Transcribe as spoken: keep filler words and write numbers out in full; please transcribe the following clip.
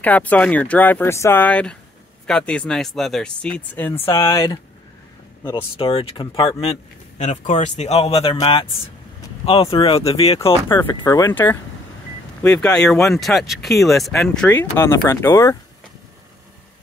Caps on your driver's side. Got these nice leather seats inside, little storage compartment, and of course the all-weather mats all throughout the vehicle, perfect for winter. We've got your one-touch keyless entry on the front door.